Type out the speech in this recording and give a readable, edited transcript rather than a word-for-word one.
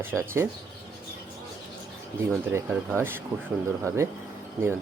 আছে, দিগন্ত রেখার ঘাস খুব সুন্দরভাবে দিগন্ত।